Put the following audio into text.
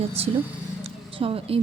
যাচ্ছিলো। সবাই।